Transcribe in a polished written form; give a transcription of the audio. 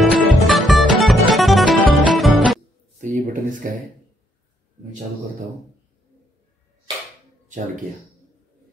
तो ये बटन इसका है, मैं चालू करता हूँ। चालू किया।